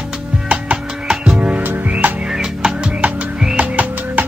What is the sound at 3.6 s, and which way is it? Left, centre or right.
Music, right.